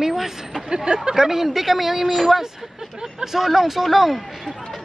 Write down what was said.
Umiwas. Kami hindi kami umiiwas. Sulong, sulong.